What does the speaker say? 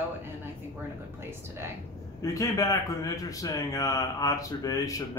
And I think we're in a good place today. You came back with an interesting observation.